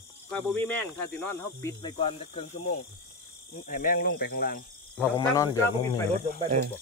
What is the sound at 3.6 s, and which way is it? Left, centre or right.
Speech, left.